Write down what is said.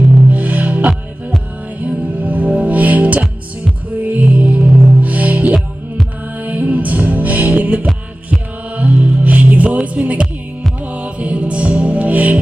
Ivor Lion, dancing queen, young mind in the backyard. You've always been the king of it.